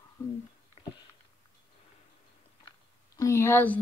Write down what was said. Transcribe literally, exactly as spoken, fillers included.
He has.